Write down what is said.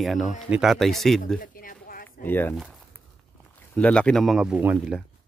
Ano, ni Tatay Sid. Ayan. Lalaki ng mga bunga nila.